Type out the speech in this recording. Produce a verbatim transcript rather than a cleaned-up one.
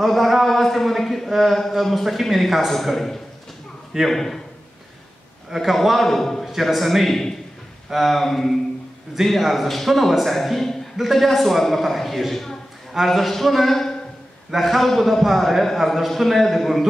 او دغه اواز ته مستقیم انعکاس وکړي. یو که غواړو چې رسنۍ ځینې ارزښتونه وساتي، دلته بیا سوال مطرح کیږي. ارزښتونه د خلکو دپاره، ارزښتونه د ګوندونو.